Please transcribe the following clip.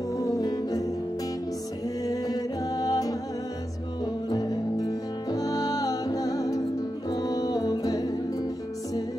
Se razbole, Pana mome.